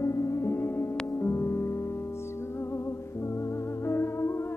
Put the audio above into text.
So far away.